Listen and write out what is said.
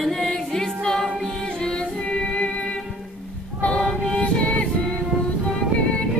N'existe hormis Jésus, outre aucune.